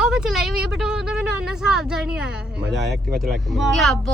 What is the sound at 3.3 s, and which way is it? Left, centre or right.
Speech, centre.